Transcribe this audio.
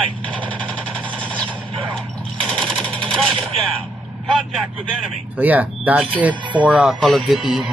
Target down. Contact with enemy. So yeah, that's it for Call of Duty.